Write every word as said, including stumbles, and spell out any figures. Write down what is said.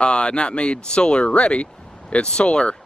Uh, not made solar ready, it's solar.